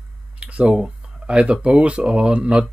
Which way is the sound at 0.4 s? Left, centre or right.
Right.